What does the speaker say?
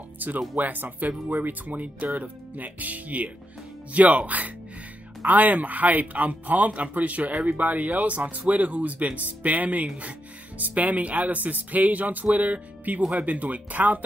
To the West on February 23rd of next year. Yo, I am hyped. I'm pumped. I'm pretty sure everybody else on Twitter who's been spamming Atlus's page on Twitter, people who have been doing countdowns.